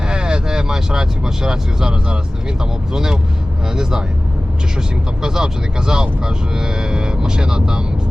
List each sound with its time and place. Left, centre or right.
0.1 s speech: right
5.2 s speech: centre